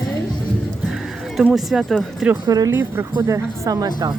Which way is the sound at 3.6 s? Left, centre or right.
Right.